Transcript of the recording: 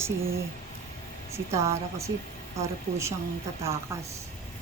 Si Tara kasi para po siyang tatakas.